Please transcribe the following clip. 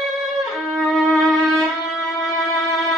(no speech)